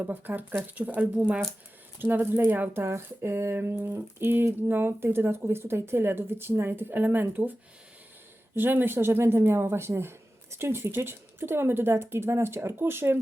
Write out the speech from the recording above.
W kartkach, czy w albumach, czy nawet w layoutach. I no, tych dodatków jest tutaj tyle do wycinania tych elementów, że myślę, że będę miała właśnie z czym ćwiczyć. Tutaj mamy dodatki 12 arkuszy.